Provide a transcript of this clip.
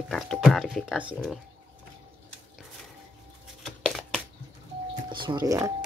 Kartu klarifikasi ini. Sorry ya.